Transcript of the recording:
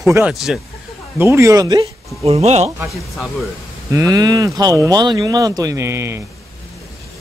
뭐야, 진짜 너무 리얼한데? 얼마야? 44불. 한 5만원, 6만원 돈이네.